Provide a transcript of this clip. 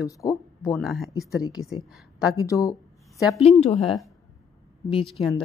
उसको बोना है इस तरीके से, ताकि जो सैपलिंग जो है बीज के अंदर।